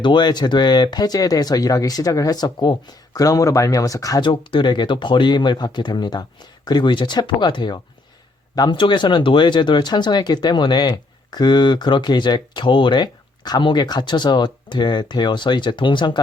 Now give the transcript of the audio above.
노예 제도의 폐지에 대해서 일하기 시작을 했었고, 그럼으로 말미암아서 가족들에게도 버림을 받게 됩니다. 그리고 이제 체포가 돼요. 남쪽에서는 노예 제도를 찬성했기 때문에 그렇게 이제 겨울에 감옥에 갇혀서 되어서 이제 동상까지.